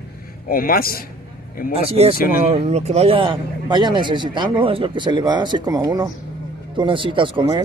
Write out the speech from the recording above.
O más. En buenas Así es, como lo que vaya necesitando, es lo que se le va, así como a uno. Tú necesitas comer.